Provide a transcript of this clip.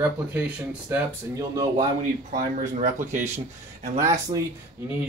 Replication steps, and you'll know why we need primers and replication. And lastly, you need